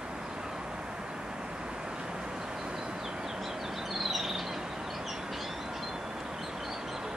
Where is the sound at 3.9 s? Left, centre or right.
Centre.